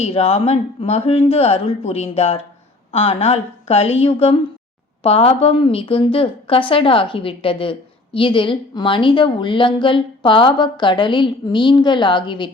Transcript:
ராமன் மகிழ்ந்து அருள் புரிந்தார். ஆனால் கலியுகம் பாபம் மிகுந்து கசடாகிவிட்டது. இதில் மனித உள்ளங்கள் பாபக் கடலில் மீன்களாகிவிட்டன.